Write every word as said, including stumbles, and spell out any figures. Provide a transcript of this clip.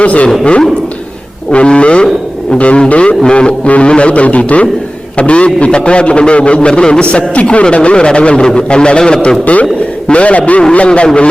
செய்யணும். ம்? ஒன்று, ரெண்டு, மூணு, மூணு மூணு அழுத்த அழுத்திட்டு அப்படியே பக்கவாட்டில் கொண்டு போகும்போது இந்த இடத்துல வந்து சக்தி கூறு இடங்கள் ஒரு இடங்கள் இருக்கு. அந்த இடங்களை தொட்டு மேல அப்படியே உள்ளங்கால்.